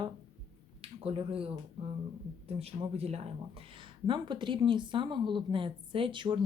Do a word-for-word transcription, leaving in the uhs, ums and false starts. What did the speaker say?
Кольори тим, що ми виділяємо. Нам потрібні, саме головне, це чорні.